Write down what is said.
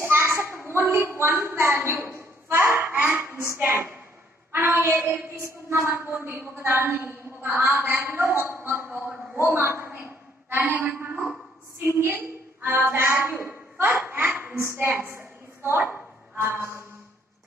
Accept only one value for an instant. మనం ఏ తీసుకుంటున్నాం అనుకోండి, ఒక దాన్ని ఒక ఆ వాల్యూలో ఒక రో మాత్రమే, దాన్ని ఏమంటాము? Single value for an instance is called.